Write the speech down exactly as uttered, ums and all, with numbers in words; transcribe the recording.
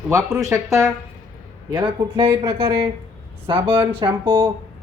वापरू शकता. याला कुठल्याही प्रकारे साबण, शॅम्पू.